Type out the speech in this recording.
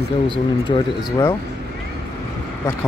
The girls all enjoyed it as well. Back on.